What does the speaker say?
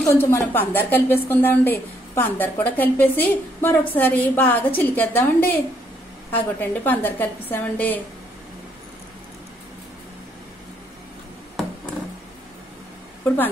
కొంచెం మనం పందారు కలిపేసుకుందామండి. పందారు కూడా కలిపేసి మరొకసారి బాగా చిలికేద్దామండి. అగోటండి పందారు కలిపేసామండి. ఇప్పుడు.